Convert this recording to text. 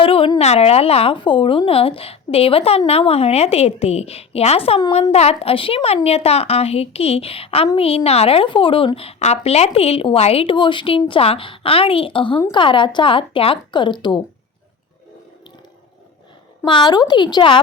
करून नारळाला फोडूनच देवतांना वाहण्यात येते. या संबंधात अशी मान्यता आहे की आम्ही नारळ फोडून आपल्यातील वाईट गोष्टींचा आणि अहंकाराचा त्याग करतो. मारुतीच्या.